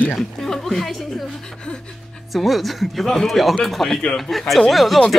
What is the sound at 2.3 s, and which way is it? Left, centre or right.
Speech, centre.